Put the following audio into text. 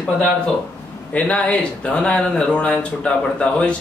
પદાર્થો એના એ જ ધન આયન અને ઋણ આયન છૂટા પડતા હોય છે.